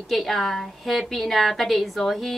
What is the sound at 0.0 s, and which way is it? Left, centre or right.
A woman's voice, centre.